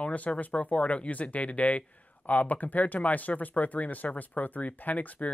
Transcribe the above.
Own a Surface Pro 4. I don't use it day to day. But compared to my Surface Pro 3 and the Surface Pro 3 Pen experience,